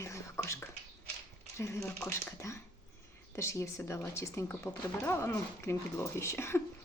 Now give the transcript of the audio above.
Грайлива кошка. Грайлива кошка, да? Теж їй все дала, чистенько поприбирала, ну, крім підлоги ще.